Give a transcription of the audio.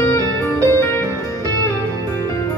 (no speech)